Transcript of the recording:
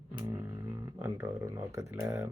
என்ற ஒரு நோக்கத்தில்.